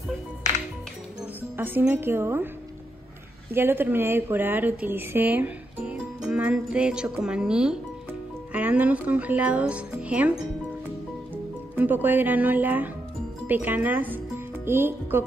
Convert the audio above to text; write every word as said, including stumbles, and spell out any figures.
Así me quedó. Ya lo terminé de decorar. Utilicé mante chocomaní, arándanos congelados, hemp, un poco de granola, pecanas y coco.